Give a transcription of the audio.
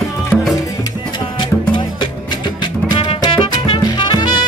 (no speech)